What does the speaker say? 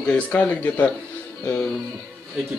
Искали где-то эти.